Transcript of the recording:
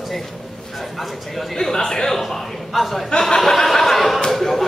先，阿成死咗先。呢個唔係阿成，呢個蘿蔔嚟嘅。啊，sorry。